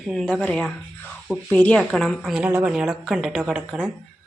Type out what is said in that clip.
എന്താ പറയുക, ഉപ്പേരിയാക്കണം, അങ്ങനെയുള്ള പണികളൊക്കെ ഉണ്ട് കേട്ടോ കിടക്കണ.